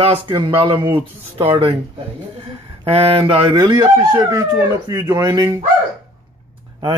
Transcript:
Alaskan Malamute starting. And I really appreciate each one of you joining.